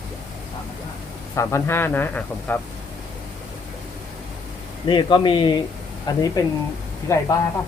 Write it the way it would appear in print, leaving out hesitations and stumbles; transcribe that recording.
3,500นะ อ่ะผมครับ นี่ก็มีอันนี้เป็นพิไรบ้าป่ะ